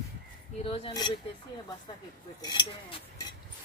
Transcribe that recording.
ఈరోజు ఎండబెట్టేసి బస్తాకి ఎత్తి పెట్టేస్తే.